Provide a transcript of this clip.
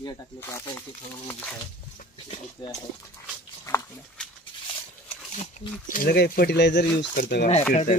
बिया टाकले की आता एक एक हळूहळू होत आहे. इकडे आहे. इकडे. ह्याला काही फर्टिलायझर यूज करता का? नाही.